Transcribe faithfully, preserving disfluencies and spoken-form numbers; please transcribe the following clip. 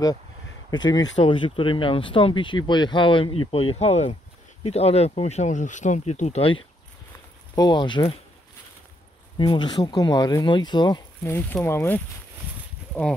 Czyli miejscowość, do której miałem wstąpić, i pojechałem, i pojechałem. I to, ale pomyślałem, że wstąpię tutaj, połażę, mimo że są komary. No i co? No i co mamy? O.